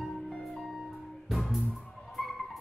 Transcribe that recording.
(no speech)